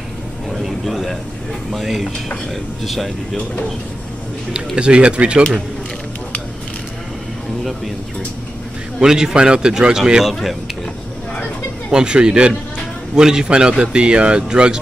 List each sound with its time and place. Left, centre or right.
0.5 s a sound: centre
1.7 s speech: centre
4.7 s speech: right
9.0 s a man's voice: centre
11.9 s a man's voice: centre